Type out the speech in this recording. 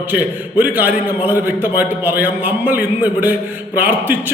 പക്ഷേ ഒരു കാര്യം ഞാൻ വളരെ വ്യക്തമായിട്ട് പറയാം. നമ്മൾ ഇന്ന് ഇവിടെ പ്രാർത്ഥിച്ചു.